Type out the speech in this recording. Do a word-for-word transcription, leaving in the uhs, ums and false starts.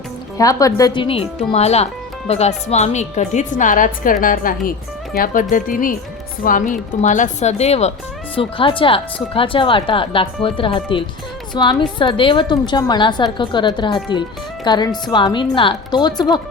ह्या पद्धतीने तुम्हाला बघा स्वामी कधीच नाराज करणार नाही. या पद्धतीने स्वामी तुम्हाला सदैव सुखाच्या सुखाच्या वाटा दाखवत राहतील. स्वामी सदैव तुमच्या मनासारखं करत राहतील, कारण स्वामींना तोच भक्त.